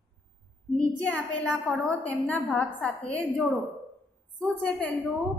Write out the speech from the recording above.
નીચે આપેલા પદો તેમના ભાગ સાથે જોડો. શું છે પહેલું?